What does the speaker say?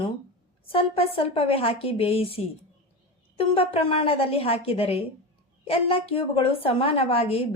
ಸ್ವಲ್ಪ ಸ್ವಲ್ಪವೇ ಹಾಕಿ ಬೇಯಿಸಿ. ತುಂಬ ಪ್ರಮಾಣದಲ್ಲಿ ಹಾಕಿದರೆ ಎಲ್ಲ ಕ್ಯೂಬ್ಗಳು ಸಮಾನವಾಗಿ.